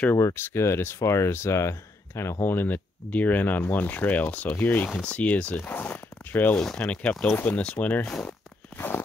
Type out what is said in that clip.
Sure works good as far as kind of honing the deer in on one trail. So here you can see is a trail we've kind of kept open this winter.